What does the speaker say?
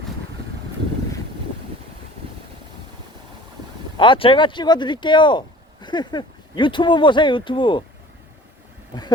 아, 제가 찍어 드릴게요. 유튜브 보세요, 유튜브.